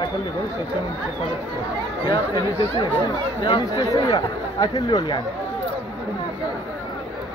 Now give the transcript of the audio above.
Akıllı konuş, senin çok fazla tutmaz. Eniştesin ya. Eniştesin ya. Akıllı ol yani.